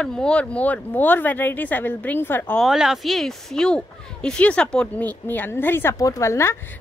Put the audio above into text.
More more more varieties I will bring for all of you if you support me. మీ అందరి support వలన.